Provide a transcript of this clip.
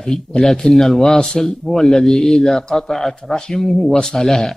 ولكن الواصل هو الذي إذا قطعت رحمه وصلها.